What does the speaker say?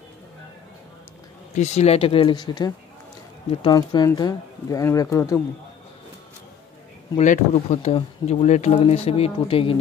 PC light acrylic sheet है जो transparent है, जो अनब्रेकेबल होते हैं, बुलेट प्रूफ होता है, जो बुलेट लगने से भी टूटेगी नहीं।